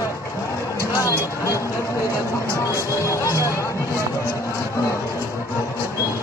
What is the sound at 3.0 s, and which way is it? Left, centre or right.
Speech, left.